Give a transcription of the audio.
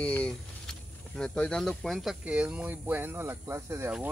Y me estoy dando cuenta que es muy bueno la clase de abono.